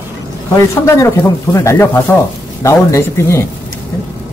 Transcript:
거의 1000단위로 계속 돈을 날려봐서 나온 레시피니.